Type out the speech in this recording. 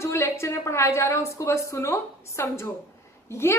जो लेक्चर में पढ़ाया जा रहा है उसको बस सुनो, समझो। ये।